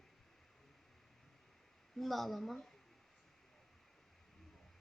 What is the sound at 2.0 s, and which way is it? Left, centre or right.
Speech, centre.